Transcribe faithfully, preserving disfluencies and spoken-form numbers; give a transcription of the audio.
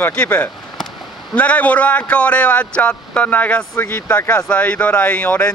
キープ。長いボールはこれはちょっと長すぎたか。サイドラインオレン。